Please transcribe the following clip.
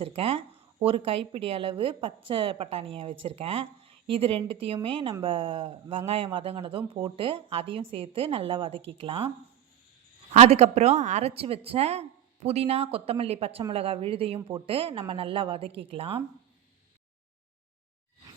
வச்சுருக்கேன். ஒரு கைப்பிடி அளவு பச்சை பட்டாணியை வச்சுருக்கேன். இது ரெண்டுத்தையுமே நம்ம வெங்காயம் வதங்கினதும் போட்டு அதையும் சேர்த்து நல்லா வதக்கிக்கலாம். அதுக்கப்புறம் அரைச்சி வச்ச புதினா, கொத்தமல்லி, பச்சை மிளகாய் விழுதையும் போட்டு நம்ம நல்லா வதக்கிக்கலாம்.